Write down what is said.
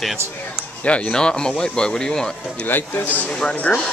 Dance. Yeah, you know what? I'm a white boy. What do you want? You like this? Bride and groom?